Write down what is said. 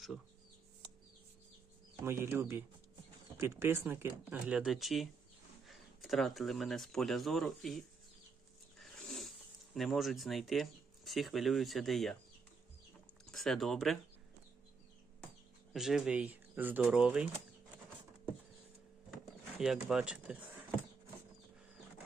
Що мої любі підписники, глядачі втратили мене з поля зору і не можуть знайти. Всі хвилюються, де я. Все добре. Живий, здоровий. Як бачите.